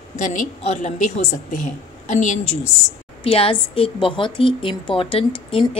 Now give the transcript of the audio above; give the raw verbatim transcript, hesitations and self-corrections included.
घने और लंबे हो सकते हैं। अनियन जूस, प्याज एक बहुत ही इम्पॉर्टेंट इन।